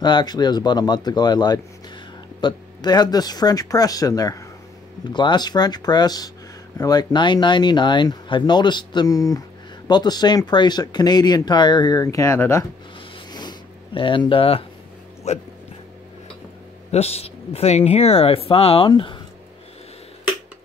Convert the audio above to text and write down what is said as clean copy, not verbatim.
Actually, it was about a month ago, I lied. But they had this French press in there. Glass French press. They're like $9.99. I've noticed them about the same price at Canadian Tire here in Canada. And what this thing here I found.